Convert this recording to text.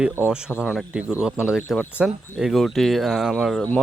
অসাধারণ একটি গরু আপনারা দেখতে পাচ্ছেন। এই গরুটি আমার।